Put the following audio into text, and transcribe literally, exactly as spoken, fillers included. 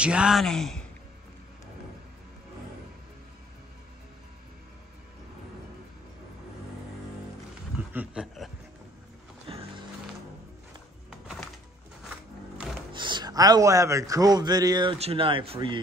Johnny. I will have a cool video tonight for you.